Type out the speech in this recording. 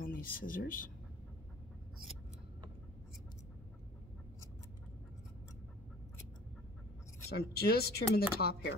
On these scissors. So I'm just trimming the top here.